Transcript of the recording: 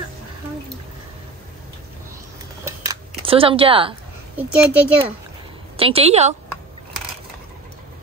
Xui xong chưa? Chưa, chưa, chưa. Trang trí vô.